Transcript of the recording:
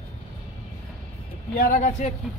পেয়ারা গাছে কি।